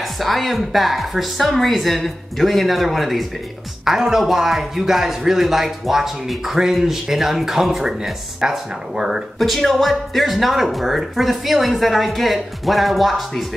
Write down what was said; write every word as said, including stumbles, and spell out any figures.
I am back for some reason doing another one of these videos. I don't know why you guys really liked watching me cringe in uncomfortness. That's not a word. But you know what? There's not a word for the feelings that I get when I watch these videos.